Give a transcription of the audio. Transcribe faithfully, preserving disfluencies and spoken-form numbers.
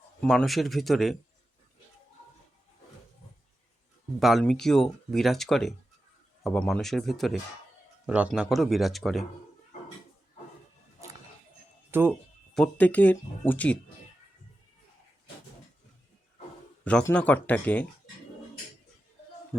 মানুষের ভিতরে বাল্মীকিও বিরাজ করে, আবার মানুষের ভেতরে রত্নাকরও বিরাজ করে। তো প্রত্যেকের উচিত রত্নাকরটাকে।